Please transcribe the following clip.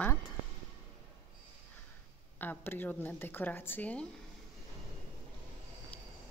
A prírodné dekorácie.